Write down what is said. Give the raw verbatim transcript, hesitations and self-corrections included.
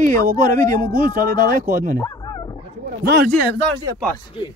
Evo gore vidim u guzicu, ali je daleko od mene. Znaš gdje je, znaš gdje je pas?